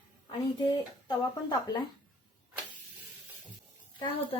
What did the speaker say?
आणि इथे तवा पण तापलाय. काय होतं?